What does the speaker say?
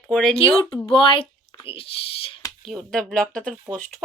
করে নিও। Cute boy Krish. Cute the ব্লগটা তোর পোস্ট।